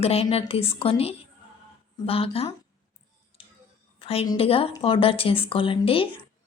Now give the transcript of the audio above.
Grinder తీసుకొని బాగా ఫైన్గా పౌడర్ చేసుకోవాలండి.